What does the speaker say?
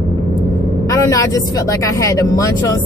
I don't know, I just felt like I had to munch on